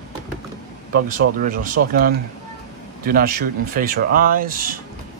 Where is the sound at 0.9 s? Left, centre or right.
Right.